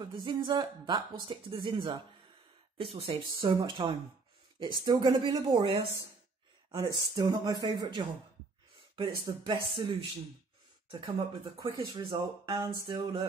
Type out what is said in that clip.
Of the Zinsser, that will stick to the Zinsser. This will save so much time. It's still going to be laborious and it's still not my favourite job, but it's the best solution to come up with the quickest result and still look